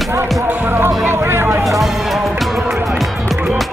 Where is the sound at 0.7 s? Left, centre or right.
Right.